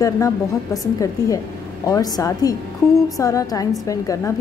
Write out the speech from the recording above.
करना बहुत पसंद करती है और साथ ही खूब सारा टाइम स्पेंड करना भी।